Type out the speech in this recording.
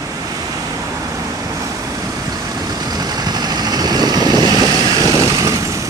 (no speech)